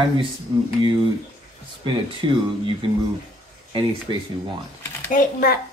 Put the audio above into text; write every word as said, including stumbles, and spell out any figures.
Time you s- you spin a two, you can move any space you want. They, but.